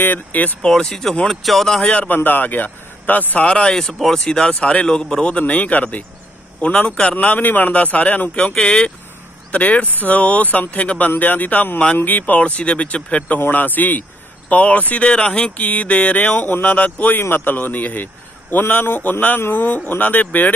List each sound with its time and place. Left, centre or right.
0.0 s a man's voice: left
0.6 s speech: centre
1.2 s speech: centre
1.8 s a man's voice: left
2.1 s speech: left
3.4 s a man's voice: left
3.7 s a man's voice: centre
5.4 s a man's voice: left
6.6 s a man's voice: left
8.5 s speech: centre
9.5 s a man's voice: left
13.5 s a man's voice: left
17.2 s a man's voice: left